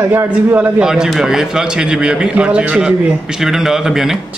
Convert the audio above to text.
आ गया, 8 GB वाला भी आ गया। 8 GB आ गया, फिलहाल 6 GB अभी। ये वाला 6 GB है। पिछली वीडियो में डाला था भैया ने।